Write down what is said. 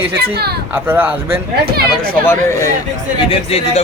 এসেছি, আপনারা আসবেন। আমাদের সবার এই ঈদের যে জুতা।